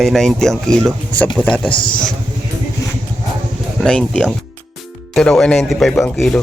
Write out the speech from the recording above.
Ay 90 ang kilo sa patatas. 90 ang. Ito daw ay 95 ang kilo.